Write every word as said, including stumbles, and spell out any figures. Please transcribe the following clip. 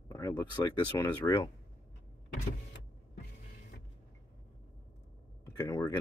All right, looks like this one is real. Okay, we're gonna